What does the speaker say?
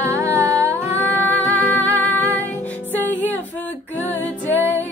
I stay here for the good days.